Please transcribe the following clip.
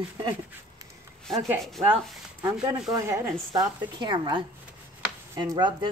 Okay, well, I'm going to go ahead and stop the camera and rub this.